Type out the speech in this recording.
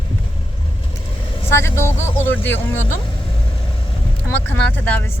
Sadece dolgu olur diye umuyordum. Ama kanal tedavisi.